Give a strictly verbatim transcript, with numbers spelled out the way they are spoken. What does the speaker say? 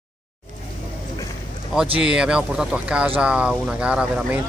Oggi abbiamo portato a casa una gara veramente